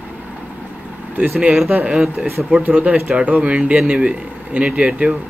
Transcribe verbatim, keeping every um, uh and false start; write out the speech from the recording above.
तो इसने क्या करता, support through the Startup India Initiative।